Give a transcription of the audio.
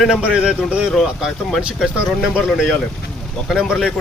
Number ఏదైతే ఉంటుందో ఖచ్చితంగా మనిషి ఖచ్చితంగా 2 నెంబర్లు వేయాలి. ఒక నెంబర్ లేకుండా.